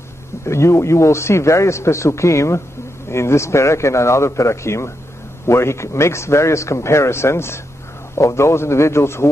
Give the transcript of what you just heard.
You will see various pesukim in this perek and in other perakim where he makes various comparisons of those individuals who